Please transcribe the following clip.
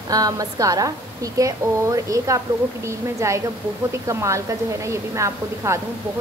Mascara, ठीक है। और एक आप लोगों की डील में जाएगा बहुत ही कमाल का जो है ना, ये भी मैं आपको दिखा दूँ, बहुत।